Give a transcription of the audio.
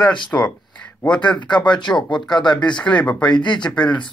Что вот этот кабачок, вот когда без хлеба поедите перед.